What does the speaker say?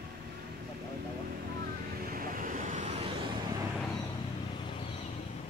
Tawa.